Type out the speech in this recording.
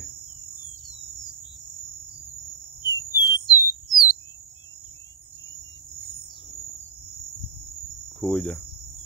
Cuida.